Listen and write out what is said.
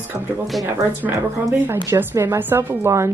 Comfortable thing ever. It's from Abercrombie. I just made myself lunch.